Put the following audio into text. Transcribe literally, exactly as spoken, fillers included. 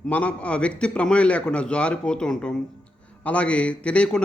మన ఆ వ్యక్తి ప్రమేయం లేకుండా జారిపోతూ ఉంటాం. అలాగే తెలియకుండా.